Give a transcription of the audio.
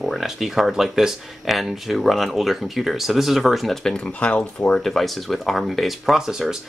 Or an SD card like this, and to run on older computers. So this is a version that's been compiled for devices with ARM-based processors.